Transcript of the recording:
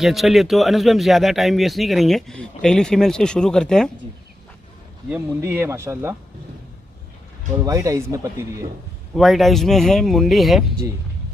चलिए तो अनस भाई हम ज़्यादा टाइम वेस्ट नहीं करेंगे, पहली फीमेल से शुरू करते हैं। जी, ये मुंडी है माशाल्लाह और वाइट आइज़ में पतीरी है। वाइट आइज़ में है, मुंडी है जी।